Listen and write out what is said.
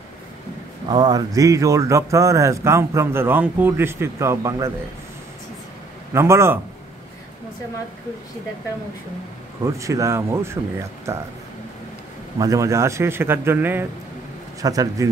Our this old doctor has come from the Rangpur district of Bangladesh. নাম বলো। মোসাম্মদ খুরশিদ আক্তার মৌসুমী। খুরশিদা মৌসুমী আক্তার মাঝে মাঝে আসে শেখার জন্যে, 7-8 দিন।